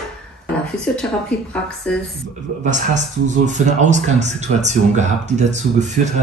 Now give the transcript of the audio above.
Einer Physiotherapiepraxis. Was hast du so für eine Ausgangssituation gehabt, die dazu geführt hat,